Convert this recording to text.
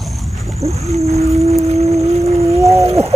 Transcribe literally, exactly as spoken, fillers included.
Wow.